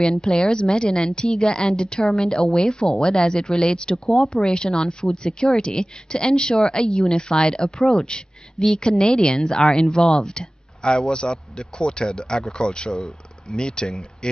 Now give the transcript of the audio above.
Players met in Antigua and determined a way forward as it relates to cooperation on food security to ensure a unified approach. The Canadians are involved. I was at the COTED agricultural meeting.